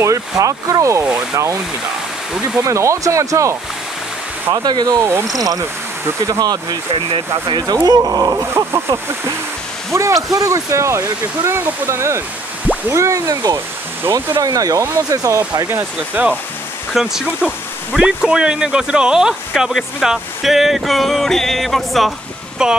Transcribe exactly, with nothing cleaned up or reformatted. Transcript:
돌 밖으로 나옵니다. 여기 보면 엄청 많죠? 바닥에도 엄청 많은, 몇 개죠? 하나, 둘, 셋, 넷, 다섯, 여섯. 우와! 물이 막 흐르고 있어요. 이렇게 흐르는 것보다는 고여있는 곳, 논두렁이나 연못에서 발견할 수가 있어요. 그럼 지금부터 물이 고여있는 곳으로 가보겠습니다. 개구리 박사.